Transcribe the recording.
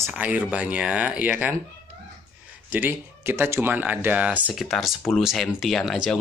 Air banyak, ya kan? Jadi kita cuman ada sekitar 10 sentian aja.